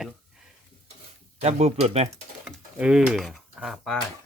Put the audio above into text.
จับบืบหลุดไหม เออ ไป